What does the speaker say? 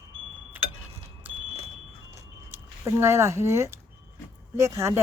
เป็นไงล่ะทีนี้ เรียกหาแด